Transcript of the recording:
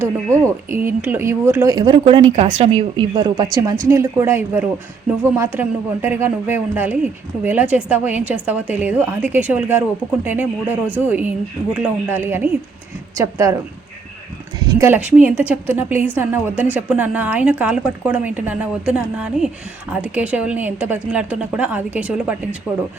నువ్వు ఈ ఇంట్లో ఈ ఊర్లో ఎవరు కూడా నీకు ఆశ్రయం ఇవ్వరు, పచ్చి మంచినీళ్ళు కూడా ఇవ్వరు. నువ్వు మాత్రం నువ్వు ఒంటరిగా నువ్వే ఉండాలి. నువ్వు ఎలా చేస్తావో ఏం చేస్తావో తెలియదు. ఆదికేశవులు గారు ఒప్పుకుంటేనే మూడో రోజు ఈ ఊర్లో ఉండాలి అని చెప్తారు. ఇంకా లక్ష్మి ఎంత చెప్తున్నా ప్లీజ్ నాన్న వద్దని చెప్పు నాన్న, ఆయన కాళ్ళు పట్టుకోవడం ఏంటి నాన్న, వద్దు నాన్న అని ఆదికేశవుల్ని ఎంత బతిమలాడుతున్నా కూడా ఆదికేశవులు పట్టించుకోడు.